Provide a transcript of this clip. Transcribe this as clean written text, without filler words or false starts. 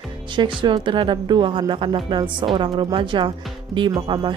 seksual terhadap dua kanak-kanak dan seorang remaja di Mahkamah.